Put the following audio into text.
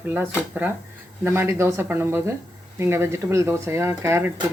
ஃபுல்லாக சூப்பராக இந்த மாதிரி தோசை பண்ணும்போது நீங்கள் வெஜிடபிள் தோசையாக கேரட்.